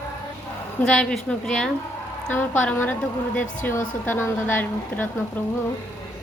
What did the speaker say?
জয় বিষ্ণুপ্রিয়া। আমার পরমারাধ্য গুরুদেব শ্রী অচ্যুতানন্দ দাস ভক্তিরত্ন প্রভু।